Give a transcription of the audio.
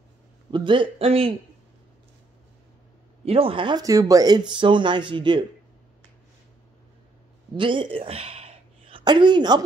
But this, I mean, you don't have to, but it's so nice you do. This, I mean, up.